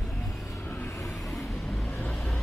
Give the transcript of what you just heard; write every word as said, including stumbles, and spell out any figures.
(no speech)